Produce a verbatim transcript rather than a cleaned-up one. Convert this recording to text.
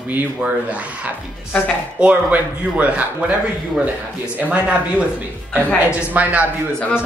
We were the happiest. Okay. Or when you were the happiest. Whenever you were the happiest, it might not be with me. Okay. It just might not be with me.